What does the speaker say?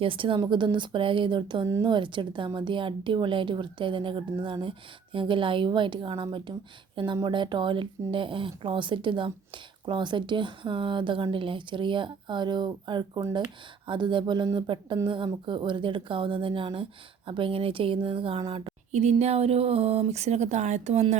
Just നമുക്കിതൊന്ന് spray ചെയ്ത് കൊടുത്ത് ഒന്ന് ഉരച്ചെടുത്താൽ മതി. അടിപൊളിയായിട്ട് വൃത്തിയായി തന്നെ കിട്ടുന്നതാണ്. നിങ്ങൾക്ക് ലൈവായിട്ട് കാണാൻ പറ്റും. പിന്നെ നമ്മുടെ ടോയ്ലറ്റിന്റെ ക്ലോസറ്റ് ഇതാ, ക്ലോസറ്റ് ഇതാ കണ്ടില്ലേ, ചെറിയ ഒരു അഴുക്കുണ്ട്. അത് ഇതേപോലെ ഒന്ന് പെട്ടെന്ന് നമുക്ക് ഉരതെടുക്കാവുന്നത് തന്നെയാണ്. അപ്പോൾ എങ്ങനെ ചെയ്യുന്നതെന്ന് കാണാം കേട്ടോ. ഇതിന്റെ ആ ഒരു മിക്സിലൊക്കെ താഴത്ത് വന്ന്.